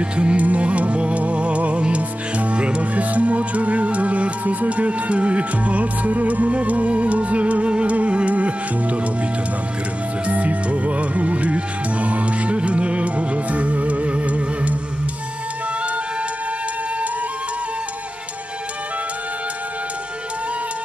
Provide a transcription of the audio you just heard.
ნაბანს ვენახის მოჭრილ ლერწზე გეტყვი აცრემლებულზე დრობით ნანგრევზე სიყვარულით აშენებულზე.